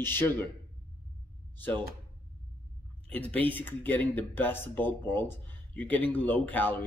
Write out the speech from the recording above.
Sugar. So it's basically getting the best of both worlds. You're getting low calorie.